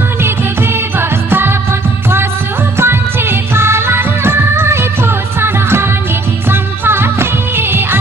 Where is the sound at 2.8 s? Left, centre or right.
Right.